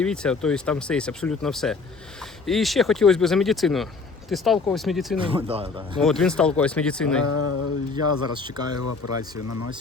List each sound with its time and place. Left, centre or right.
0.0 s speech: centre
5.2 s speech: centre
6.0 s speech: centre
7.3 s a sound: left
8.4 s speech: centre
8.8 s speech: left